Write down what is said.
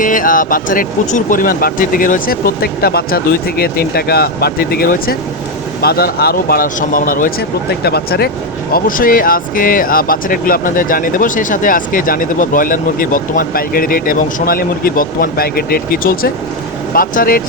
বাচ্চা রেট প্রচুর পরিমাণ বাড়তির দিকে রয়েছে। প্রত্যেকটা বাচ্চা 2 থেকে 3 টাকা বাড়তির দিকে রয়েছে। বাজার আরও বাড়ার সম্ভাবনা রয়েছে প্রত্যেকটা বাচ্চা রেট। অবশ্যই আজকে বাচ্চা রেটগুলো আপনাদের জানিয়ে দেবো। সেই সাথে আজকে জানিয়ে দেবো ব্রয়লার মুরগির বর্তমান পাইকারি রেট এবং সোনালী মুরগির বর্তমান পাইকারি রেট কী চলছে। বাচ্চা রেট।